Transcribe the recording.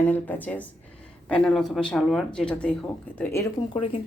Panel patches, panel অথবা সালোয়ার যেটাতেই হোক। তো এরকম করে কিন্তু।